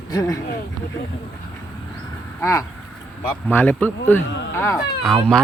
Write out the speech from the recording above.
มาแล้วปุ๊บ เอามา